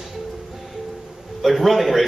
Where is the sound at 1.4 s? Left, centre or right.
Centre.